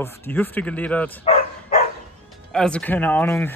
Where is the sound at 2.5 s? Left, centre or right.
Centre.